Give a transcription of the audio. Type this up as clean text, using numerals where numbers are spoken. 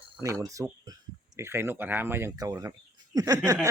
นี่วันศุกร์ ได้ไข่นกกระทามาอย่างเก่านะครับ